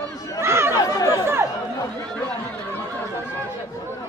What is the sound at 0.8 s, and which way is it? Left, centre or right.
Chatter, left.